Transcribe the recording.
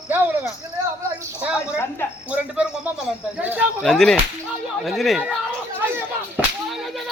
ஏன் உலகம்? இல்லையா, அப்படியே யுத்தம். ஏன் உங்க ரெண்டு பேரும் உங்க அம்மா மேல வந்துட்டாங்க. ரஞ்சினி, ரஞ்சினி.